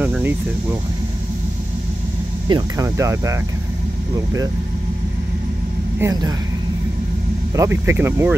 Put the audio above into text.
Underneath it will, you know, kind of die back a little bit. And but I'll be picking up more.